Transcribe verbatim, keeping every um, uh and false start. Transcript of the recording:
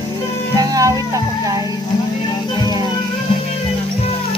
Nangawit ako, guys. Ayan.